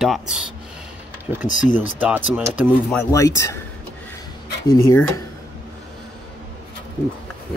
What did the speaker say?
Dots. If you can see those dots, I might have to move my light in here. Ooh,